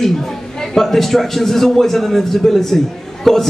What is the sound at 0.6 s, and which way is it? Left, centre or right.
A man's voice, centre.